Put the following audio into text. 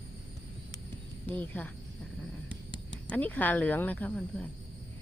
นี่ค่ะ อันนี้ขาเหลืองนะคะเพื่อนๆ